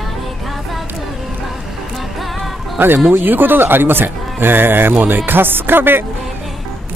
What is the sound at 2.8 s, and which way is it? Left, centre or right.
A man's voice, right.